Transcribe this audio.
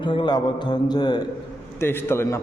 হয়ে গেলে আবার ধরেন যে 23 তলায় না।